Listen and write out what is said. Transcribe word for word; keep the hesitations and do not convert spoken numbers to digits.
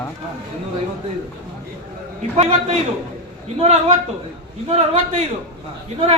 ಇನ್ನೂರ ಐವತ್ತೈದು. ಇಪ್ಪತ್ತೈದು, ಇನ್ನೂರ ಅರವತ್ತು, ಇನ್ನೂರ ಅರವತ್ತೈದು, ಇನ್ನೂರ.